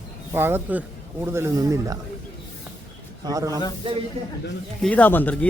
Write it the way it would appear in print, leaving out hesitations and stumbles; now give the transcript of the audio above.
അപ്പോൾ അകത്ത് കൂടുതൽ നിന്നില്ല, കാരണം ഗീതാമന്ദിർ.